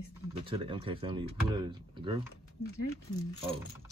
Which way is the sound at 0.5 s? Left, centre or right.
Centre.